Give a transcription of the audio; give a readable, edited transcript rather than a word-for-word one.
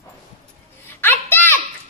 Attack!